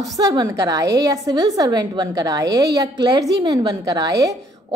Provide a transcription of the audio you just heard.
अफसर बनकर आए या सिविल सर्वेंट बनकर आए या क्लर्जीमैन बनकर आए।